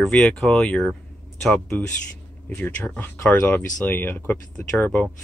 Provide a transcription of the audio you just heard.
Your vehicle, your top boost, if your car is obviously equipped with the turbo.